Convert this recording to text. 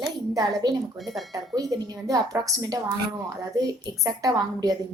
இந்த அளவே நமக்கு வந்து கரெக்டாக இருக்கும். இதை நீங்கள் வந்து அப்ராக்சிமேட்டாக வாங்கணும், அதாவது எக்ஸாக்டாக வாங்க முடியாது.